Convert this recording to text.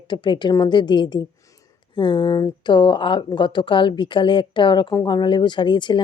একটা প্লেটের মধ্যে দিয়ে দিই। তো গতকাল বিকালে একটা ওরকম কমলালেবু ছাড়িয়েছিলাম।